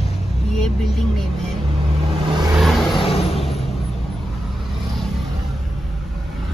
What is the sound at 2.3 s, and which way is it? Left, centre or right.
Vehicle, centre.